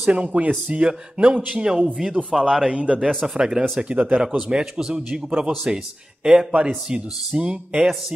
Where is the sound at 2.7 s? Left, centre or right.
Right.